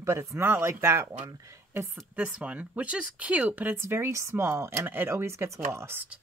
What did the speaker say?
But it's not like that one. It's this one, which is cute, but it's very small and it always gets lost.